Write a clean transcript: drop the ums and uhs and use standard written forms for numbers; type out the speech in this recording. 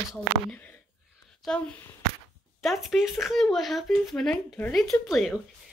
Halloween. So that's basically what happens when I turn into blue.